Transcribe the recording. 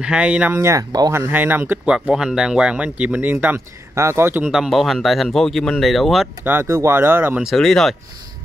2 năm nha, bảo hành 2 năm, kích hoạt bảo hành đàng hoàng, mấy anh chị mình yên tâm. Có trung tâm bảo hành tại thành phố Hồ Chí Minh đầy đủ hết, cứ qua đó là mình xử lý thôi.